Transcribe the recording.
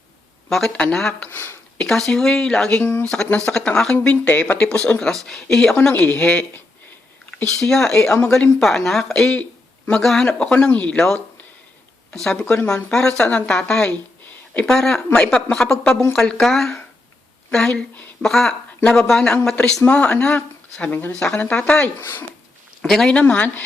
Bakit, anak? Eh kasi hoy, laging sakit ng sakit ng aking binte, pati puson, tas ihi ako ng ihi. Eh siya, eh ang magaling pa, anak, eh maghahanap ako ng hilot. Ang sabi ko naman, para saan ang tatay? Eh para makapagpabungkal ka. Dahil baka nababa na ang matris mo, anak. Sabi nga sa akin ng tatay. Hindi ngayon naman,